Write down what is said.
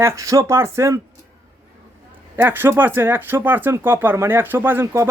100%, 100%, 100% copper, মানে 100% copper.